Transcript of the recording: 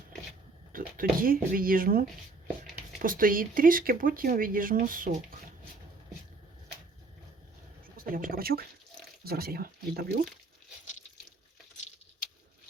Тоді відіжму, постоїть трішки, потім відіжму сок. Постояв вже кабачок. Зараз я його віддавлю.